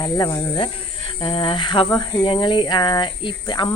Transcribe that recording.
അല്ല വന്നത്. അപ്പോൾ ഞങ്ങൾ ഇപ്പം.